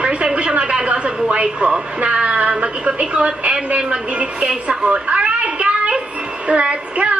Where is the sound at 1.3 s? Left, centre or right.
Right.